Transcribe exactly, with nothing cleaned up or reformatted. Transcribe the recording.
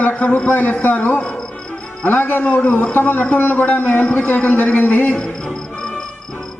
లక్ష రూపాయలు ఇస్తారు. అలాగే మూడు ఉత్తమ నటులను కూడా మేము ఎంపిక చేయడం జరిగింది.